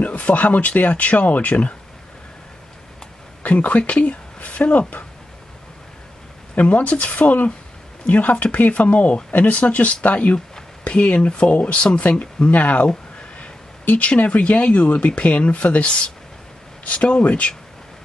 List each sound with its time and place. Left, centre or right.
0.0 s speech: left
3.4 s speech: left
6.5 s speech: left
12.4 s speech: left